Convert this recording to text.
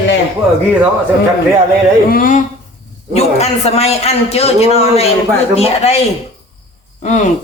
Pơ ghi đó, sẽ thật ra đây đấy. ยุคอันสมัยอันเจอจะนอนในคือเตี้ยได้